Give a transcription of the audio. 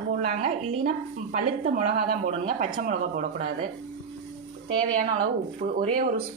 போடலாங்க, இல்லைன்னா பழுத்த மிளகா தான் போடணுங்க, பச்சை மிளகா போடக்கூடாது. தேவையான அளவு உப்பு, ஒரே ஒரு.